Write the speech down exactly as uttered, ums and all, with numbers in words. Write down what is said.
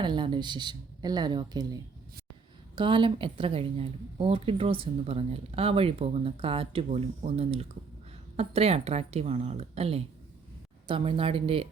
എല്ലാവരുടെ വിശേഷം? എല്ലാവരും ഓക്കെ അല്ലേ? കാലം എത്ര കഴിഞ്ഞാലും ഓർക്കിഡ് റോസ് എന്ന് പറഞ്ഞാൽ ആ വഴി പോകുന്ന കാറ്റ് പോലും ഒന്ന് നിൽക്കും. അത്രയും അട്രാക്റ്റീവാണ് ആൾ, അല്ലേ? തമിഴ്നാടിന്റെ.